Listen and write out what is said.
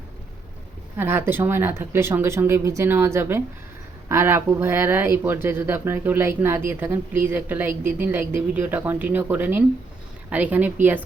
আর হাতে সময় না থাকলে সঙ্গে সঙ্গে ভেজে নেওয়া যাবে। আর আপু ভাইয়ারা, এই পর্যায়ে যদি আপনারা কেউ লাইক না দিয়ে থাকেন, প্লিজ একটা লাইক দিয়ে দিন। লাইক দিয়ে ভিডিওটা কন্টিনিউ করে নিন। আর এখানে পেঁয়াজ।